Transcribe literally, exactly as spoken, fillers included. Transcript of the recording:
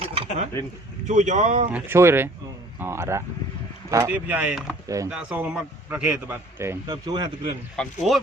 ช่วยจอ ช่วยเลยอ๋ออะไร เตี้ยใหญ่ เจง ដាក់សងមកប្រខេតបាត់ เจง ទៅជួយហាទៅគ្រឿង โอ้ย.